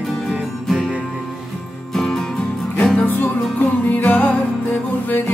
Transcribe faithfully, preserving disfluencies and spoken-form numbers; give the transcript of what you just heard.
Entender que tan solo con mirarte volvería.